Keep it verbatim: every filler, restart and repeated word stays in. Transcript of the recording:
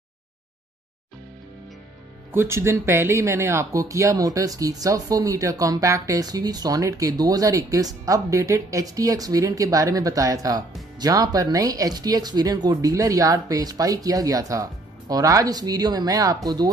कुछ दिन पहले ही मैंने आपको किया मोटर्स की sub four metre compact S U V Sonet के दो हज़ार इक्कीस updated H T X variant के बारे में बताया था, जहां पर नए H T x variant को डीलर यार्ड पे स्पाई किया गया था। और आज इस वीडियो में मैं आपको दो।